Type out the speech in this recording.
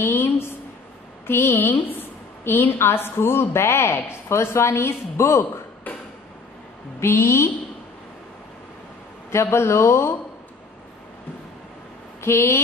Names things in our school bags. First one is book. B O O K.